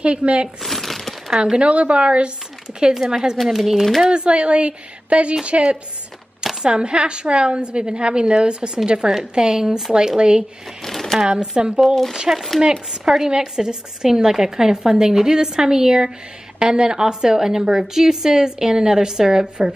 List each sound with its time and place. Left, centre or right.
0.0 s a woman's voice: right
0.6 s a sound: centre
1.4 s a woman's voice: right
2.9 s a woman's voice: centre
3.3 s speech: centre
4.0 s a woman's voice: right
6.6 s a woman's voice: right; by 9.9 s centre
9.9 s a woman's voice: centre
10.8 s a sound: centre
11.5 s a woman's voice: centre
11.9 s speech: centre
12.9 s a woman's voice: centre